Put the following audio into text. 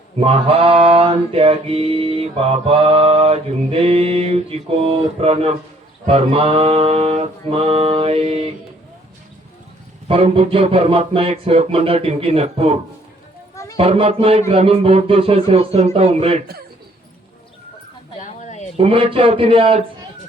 महान त्यागी बाबा जुमदेव जी को प्रणाम. परमात्मा एक. परमपूज्य परमात्मा एक सेवक मंडळ टिमकी नागपूर, परमात्मा एक ग्रामीण बहुउद्देशीय सेवक संस्था उमरेड, उमरेडच्या वतीने आज.